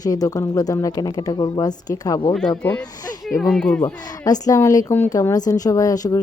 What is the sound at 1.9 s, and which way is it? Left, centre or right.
Speech, left.